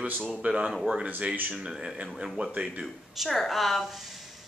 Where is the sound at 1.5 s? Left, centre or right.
Centre.